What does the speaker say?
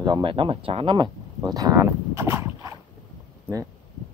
Giờ mệt lắm rồi, chán lắm rồi, rồi thả này. Đấy.